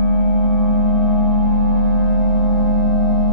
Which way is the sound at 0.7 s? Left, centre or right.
Left.